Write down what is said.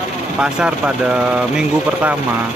Pasar pada minggu pertama.